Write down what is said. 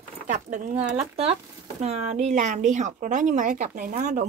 Cặp đựng laptop đi làm đi học rồi đó, nhưng mà cái cặp này nó độ.